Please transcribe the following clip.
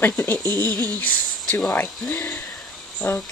180 too high. Okay.